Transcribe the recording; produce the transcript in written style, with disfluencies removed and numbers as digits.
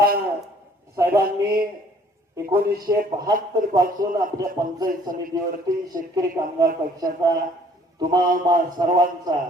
साहेबांनी 1972 पासून आपल्या पंचायत समितीवरती शेतकरी कामगार पक्षाचा, तुम्हा सर्वांचा.